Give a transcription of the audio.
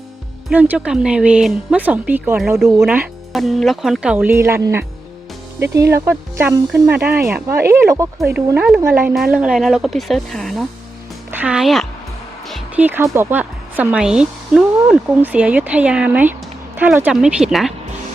เรื่องเจ้ากรรมนายเวรเมื่อ2 ปีก่อนเราดูนะตอนละครเก่า rerun น่ะ เดี๋ยวทีนี้เราก็จำขึ้นมาได้อะว่าเอ๊ะเราก็เคยดูนะเรื่องอะไรนะเรื่องอะไรนะเราก็ไป search หาเนาะ ท้ายอะ ที่เขาบอกว่าสมัยนู่นกรุงศรีอยุธยาไหมถ้าเราจำไม่ผิดนะ